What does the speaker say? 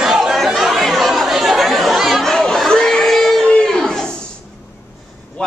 Freeze!